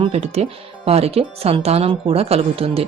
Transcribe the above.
పెడితే వారికి సంతానం కూడా కలుగుతుంది.